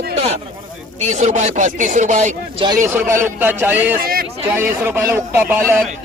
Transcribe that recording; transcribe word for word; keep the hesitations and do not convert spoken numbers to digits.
तीस रुपये, पस्तीस रुपये, चाळीस रुपयाला उगता, चाळीस, चाळीस रुपयाला उगता पालक.